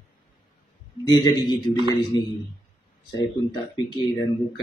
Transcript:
Dia jadi gitu, dia jadi sendiri. Saya pun tak fikir dan bukan.